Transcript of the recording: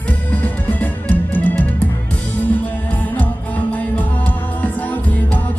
แม่น้องก็ไม่ว่าสาวที่บ่าว